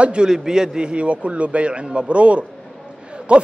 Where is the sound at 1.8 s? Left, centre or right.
Centre.